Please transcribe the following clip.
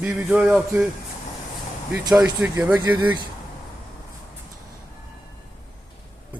Bir video yaptı. Bir çay içtik, yemek yedik.